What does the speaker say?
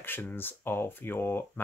Sections of your